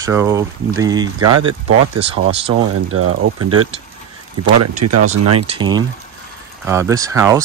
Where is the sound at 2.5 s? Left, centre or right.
Right.